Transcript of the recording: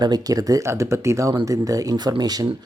வைக்கிறது, அதை பற்றி தான் வந்து இந்த இன்ஃபர்மேஷன்.